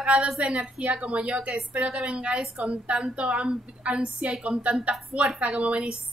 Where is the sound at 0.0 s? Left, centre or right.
Right.